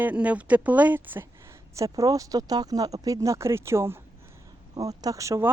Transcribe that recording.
Не в теплиці, це просто так під накриттям. От, так що.